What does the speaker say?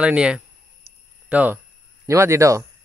ഉണ്ണിയെ കേട്ടോ, ഇനി മതി കേട്ടോ.